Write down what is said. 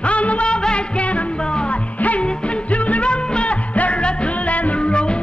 On the Wabash Cannonball, and listen to the rumble, the rustle and the roll.